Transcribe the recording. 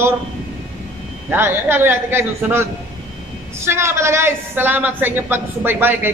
Yan gagawin natin guys, susunod. Siya nga pala guys, salamat sa inyong pagsubaybay kay